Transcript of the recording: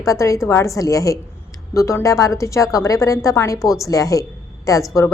पातळीत वाढ झाली आहे. दुतोंड्या मारुतीच्या कमरेपर्यंत पाणी पोहोचले आहे. त्याचबरोबर.